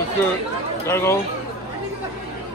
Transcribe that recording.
Good. There you go.